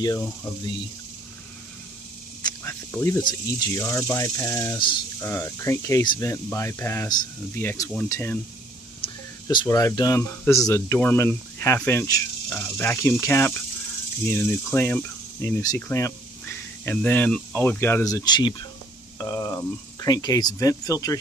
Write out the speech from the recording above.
Of the, I believe it's EGR bypass, crankcase vent bypass, VX110. Just what I've done. This is a Dorman half-inch vacuum cap. You need a new clamp, need a new C-clamp. And then all we've got is a cheap crankcase vent filter.